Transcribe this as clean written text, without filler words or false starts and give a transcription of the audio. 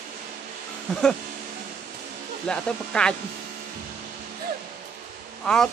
លាក់ទៅប្រកាច់អត់។